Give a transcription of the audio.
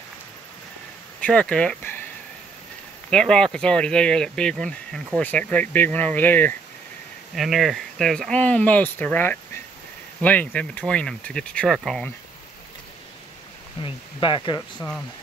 Truck up. That rock was already there, that big one, and of course that great big one over there. And there was almost the right length in between them to get the truck on. Let me back up some.